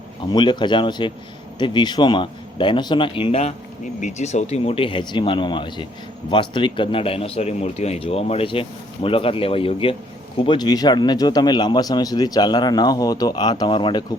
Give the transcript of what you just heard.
અમૂલ્ય ખજાનો છે. તે વિશ્વમાં ડાયનોસોરના ઈંડાની બીજી સૌથી મોટી હેચરી માનવામાં આવે છે. વાસ્તવિક કદના ડાયનોસોરની મૂર્તિઓ અહીં જોવા મળે છે. મુલાકાત લેવા યોગ્ય, ખૂબ જ વિશાળ અને જો તમે લાંબા સમય સુધી ચાલનારા ન હો તો આ તમારા માટે ખૂબ.